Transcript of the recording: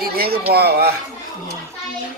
ดิ้นแฮงคือพ่อวะ